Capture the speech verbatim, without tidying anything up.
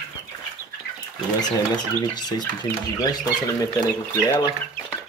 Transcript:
Chegou essa remessa de vinte e seis pintinhos de gigante, estão se alimentando aí com quirela.